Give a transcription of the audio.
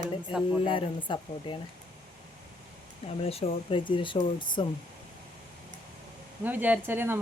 എല്ലാവരും ഒന്ന് സപ്പോർട്ട് ചെയ്യണേ. നമ്മളെ പ്രജിയുടെ ഷോർട്സും. നിങ്ങൾ വിചാരിച്ചാലേ.